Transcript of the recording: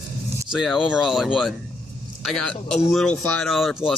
So yeah, overall, like what? I got a little $5 plus.